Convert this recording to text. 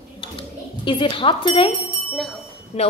Is it hot today? No. No.